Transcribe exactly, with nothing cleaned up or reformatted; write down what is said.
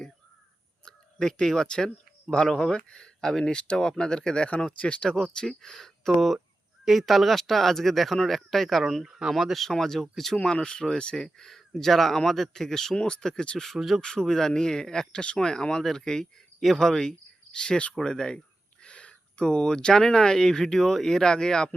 দেখতেই পাচ্ছেন ভালোভাবে। আমি নিচটাও আপনাদেরকে দেখানোর চেষ্টা করছি। তো এই তালগাছটা আজকে দেখানোর একটাই কারণ, আমাদের সমাজেও কিছু মানুষ রয়েছে যারা আমাদের থেকে সমস্ত কিছু সুযোগ সুবিধা নিয়ে একটা সময় আমাদেরকেই এভাবেই শেষ করে দেয়। তো জানি না এই ভিডিও এর আগে আপনার।